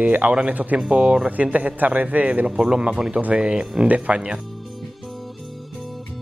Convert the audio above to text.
Ahora en estos tiempos recientes esta red de los pueblos más bonitos de España.